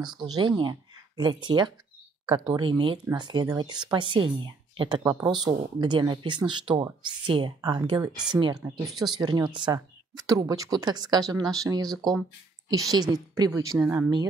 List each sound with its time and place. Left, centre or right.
0.0 s speech: centre
8.8 s speech: centre
9.2 s speech: centre